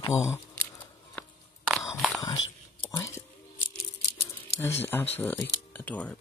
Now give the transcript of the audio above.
Oh my gosh. What? This is absolutely adorable.